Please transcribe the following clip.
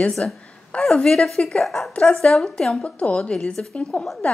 A Elvira fica atrás dela o tempo todo, Elisa fica incomodada.